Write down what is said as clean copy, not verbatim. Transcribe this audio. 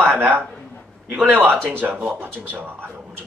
係咪啊？如果你話正常嘅喎，啊正常啊，係咯，咁正。